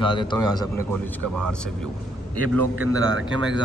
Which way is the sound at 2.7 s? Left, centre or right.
Right.